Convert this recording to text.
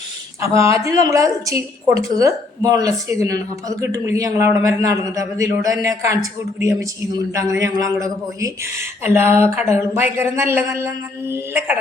അപ്പോൾ ആദ്യം നമ്മൾ കൊടുത്തത് ബോൺലെസ് ചിക്കനാണ്. അപ്പോൾ അത് കിട്ടുമ്പോഴേക്കും ഞങ്ങൾ അവിടെ വരെ നടന്നിട്ട് അപ്പോൾ ഇതിലൂടെ തന്നെ കാണിച്ച് കൊടുക്കുകയാണ് ചെയ്യുന്നുണ്ട്. അങ്ങനെ ഞങ്ങൾ അങ്ങോട്ടൊക്കെ പോയി. എല്ലാ കടകളും ഭയങ്കര നല്ല നല്ല നല്ല കട.